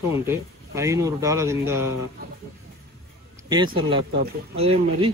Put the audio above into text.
Discount $500 இந்த Acer laptop. அதே மாதிரி.